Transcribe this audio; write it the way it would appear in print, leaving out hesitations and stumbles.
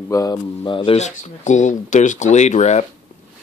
There's Glade Wrap.